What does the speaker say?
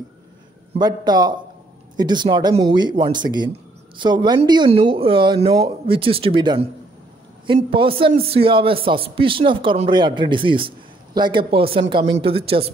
But it is not a movie once again. So when do you know which is to be done? In persons you have a suspicion of coronary artery disease, like a person coming to the chest